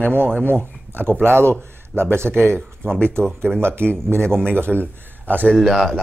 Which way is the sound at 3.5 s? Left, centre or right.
Centre.